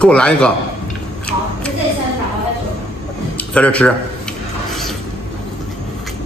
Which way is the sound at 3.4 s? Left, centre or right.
Centre.